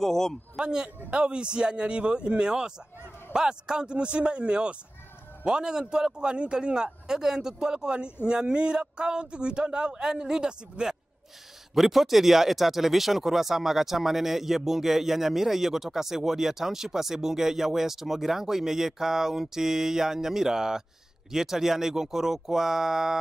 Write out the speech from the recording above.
Go home. Onye ofisi ya Nyaribo imeosa, bas county musima imeosa. Bono egento tware kogani nkeri ng'a egento tware kogani Nyamira County, we don't have any leadership there. Ngoripoteria Eta Television korwa ase amagacha amanene y'ebunge ya Nyamira iye gotoka ase ward ya Township ase ebunge ya West Mogirango ime ye county ya Nyamira. Rieta riane igo nkorokwa.